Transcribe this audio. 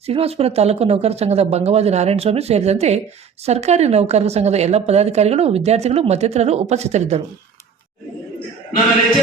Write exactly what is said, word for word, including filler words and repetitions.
ಶ್ರೀನಿವಾಸಪುರ ತಾಲೂಕು ನೌಕರರ ಸಂಘದ ಬಂಗವಾದಿ ನಾರಾಯಣಸ್ವಾಮಿ ಸೇರಿದಂತೆ ಸರ್ಕಾರಿ ನೌಕರರ ಸಂಘದ ಎಲ್ಲ ಪದಾಧಿಕಾರಿಗಳು, ವಿದ್ಯಾರ್ಥಿಗಳು ಮತ್ತಿತರರು ಉಪಸ್ಥಿತರಿದ್ದರು. ನನ್ನ.